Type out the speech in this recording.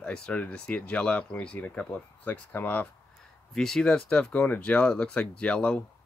I started to see it gel up, and we've seen a couple of flecks come off. If you see that stuff going to gel, it looks like jello.